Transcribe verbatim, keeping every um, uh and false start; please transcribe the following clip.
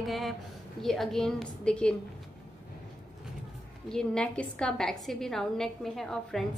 गए हैं। ये अगेन देखिए, ये नेक इसका बैक से भी राउंड नेक में है और फ्रंट।